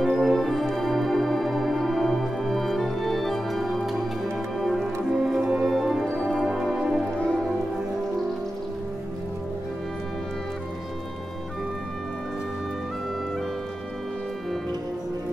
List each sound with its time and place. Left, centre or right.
0.0 s music: centre
7.2 s music: centre